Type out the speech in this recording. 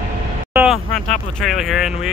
So we're on top of the trailer here, and we